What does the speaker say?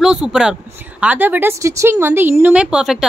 சூப்பராக இருக்கும். அதை விட ஸ்டிச்சிங் வந்து இன்னுமே பர்ஃபெக்டாக.